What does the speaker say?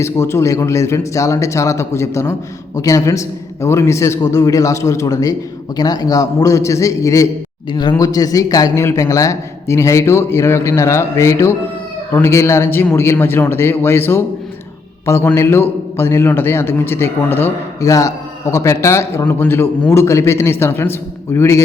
తీసుకోవచ్చు, లేకుండా లేదు ఫ్రెండ్స్. చాలా అంటే చాలా తక్కువ చెప్తాను. ఓకేనా ఫ్రెండ్స్, ఎవరు మిస్ చేసుకోవద్దు, వీడియో లాస్ట్ వరకు చూడండి. ఓకేనా. ఇంకా మూడోది వచ్చేసి ఇదే. దీని రంగు వచ్చేసి కాకినీళ్ళు పెంగళ. దీని హైటు 21.5, వెయిట్ 2 కేజీలన్నర నుంచి 3 కేజీల మధ్యలో ఉంటుంది. వయసు 11 నెలలు 10 నెలలు ఉంటుంది, అంతకుమించి అయితే ఎక్కువ ఉండదు. ఇక ఒక పెట్ట 2 పుంజులు 3 కలిపి అయితేనే ఇస్తాను ఫ్రెండ్స్. విడివిడిగా.